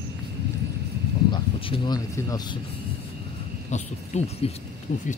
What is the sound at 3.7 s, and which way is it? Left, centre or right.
Hoot, left.